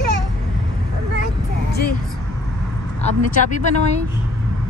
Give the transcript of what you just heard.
जी, आपने चाबी बनवाई?